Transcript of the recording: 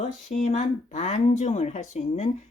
심한 반중을 할 수 있는.